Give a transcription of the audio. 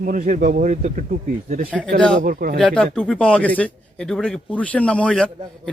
মানুষের ব্যবহৃত একটা টুপি, যেটা শীতকালে ব্যবহার করা হয়, এটা একটা টুপি পাওয়া গেছে। এই টুপিটা কি পুরুষের না মহিলার?